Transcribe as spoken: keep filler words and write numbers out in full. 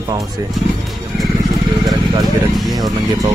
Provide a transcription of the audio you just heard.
पाँव से। हमने अपने जूते वगैरह निकाल के रख दिए और नंगे पाँव।